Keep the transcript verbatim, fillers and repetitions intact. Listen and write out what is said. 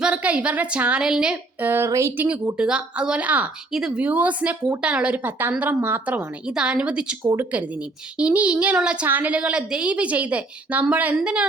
ഇവർക്ക് ഇവരുടെ ചാനലിനെ റേറ്റിംഗ് കൂട്ടുക, അതുപോലെ ആ ഇത് വ്യൂവേഴ്സിനെ കൂട്ടാനുള്ള ഒരു തന്ത്രം മാത്രമാണ്. ഇത് അനുവദിച്ച് കൊടുക്കരുത്. ഇനി ഇനി ഇങ്ങനെയുള്ള ചാനലുകളെ ദയവ് ചെയ്ത് നമ്മൾ എന്തിനാണ്.